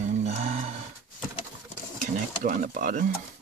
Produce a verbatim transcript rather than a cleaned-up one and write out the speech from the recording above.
And uh, connect on the bottom.